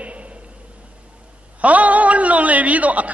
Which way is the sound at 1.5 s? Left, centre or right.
Right.